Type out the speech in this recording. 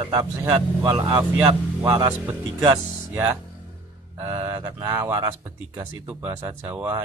Tetap sehat walafiat, waras bedigas ya. Karena waras bedigas itu bahasa Jawa